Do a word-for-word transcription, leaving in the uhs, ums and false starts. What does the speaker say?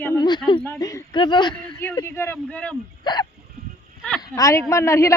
खाल्ला बी. कसं? जेवली गरम गरम. आणि म्हणणार हिला.